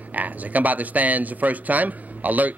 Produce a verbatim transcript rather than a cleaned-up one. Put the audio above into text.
As they come by the stands the first time, Alert.